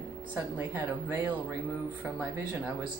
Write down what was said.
Suddenly had a veil removed from my vision. I was